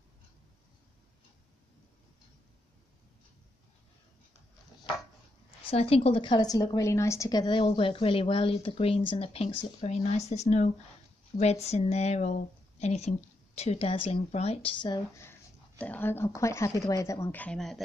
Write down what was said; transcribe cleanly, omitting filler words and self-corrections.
So I think all the colours look really nice together. They all work really well. The greens and the pinks look very nice. There's no reds in there or anything too dazzling bright. So I'm quite happy the way that one came out.